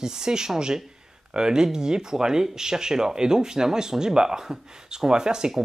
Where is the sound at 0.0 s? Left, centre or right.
Centre.